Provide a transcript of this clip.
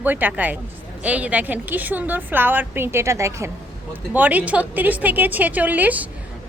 টাকায়। এই যে দেখেন কি সুন্দর ফ্লাওয়ার প্রিন্ট, এটা দেখেন বডি 36 থেকে 46।